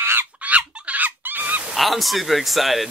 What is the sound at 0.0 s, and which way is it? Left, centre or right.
Chicken, right.